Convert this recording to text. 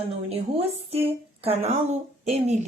Шановні гості каналу Емілі.